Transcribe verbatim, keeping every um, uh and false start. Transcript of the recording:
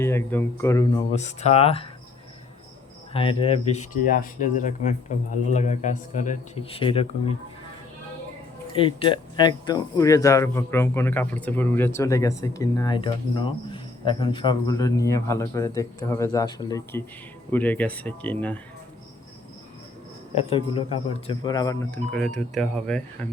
একদম করুণ অবস্থা। হায় রে, বৃষ্টি আসলে যেরকম একটা ভালো লাগা কাজ করে, ঠিক সেই রকমই এইটা একদম উড়ে যাওয়ার উপক্রম। কোনো কাপড় চোপড় উড়ে চলে গেছে কি না I don't know. এখন সবগুলো নিয়ে ভালো করে দেখতে হবে যে আসলে কি উড়ে গেছে কি না। এতগুলো কাপড় চোপড় আবার নতুন করে ধুতে হবে। আমি।